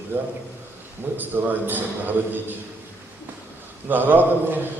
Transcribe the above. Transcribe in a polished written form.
Мы стараемся наградить наградами.